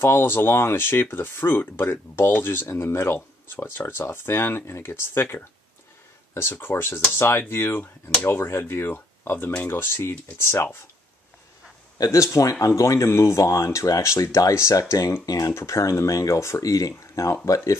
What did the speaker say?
Follows along the shape of the fruit, but it bulges in the middle. So it starts off thin and it gets thicker. This, of course, is the side view and the overhead view of the mango seed itself. At this point, I'm going to move on to actually dissecting and preparing the mango for eating. Now, but if